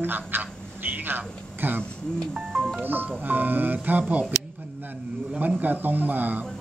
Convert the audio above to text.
ครับครับดีครับ ครับ ถ้าพอเป็นพนันมันก็ต้องมา